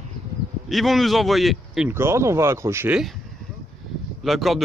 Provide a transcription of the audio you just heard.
Ils vont nous envoyer une corde, on va accrocher. La corde de